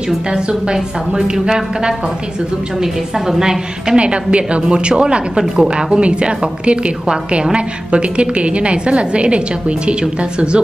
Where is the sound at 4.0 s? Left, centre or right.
Right.